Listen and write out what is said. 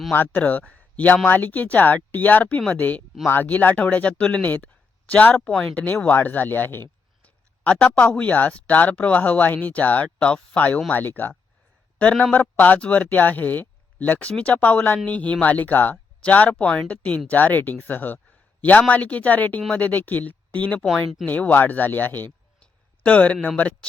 मात्र या मालिकेच्या TRPमध्ये मागील आठवड्याच्या तुलनेत 4 पॉईंटने वाढ झाली आहे. आता पाहूया स्टार प्रवाह वाहिनीच्या टॉप 5 मालिका. तर नंबर 5वरती आहे लक्ष्मीच्या पावलांनी ही मालिका 4.3च्या रेटिंगसह. या मालिकेच्या रेटिंगमध्ये देखील 3 पॉईंटने वाढ झाली आहे. तर नंबर